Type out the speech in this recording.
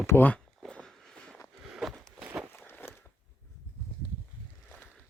På.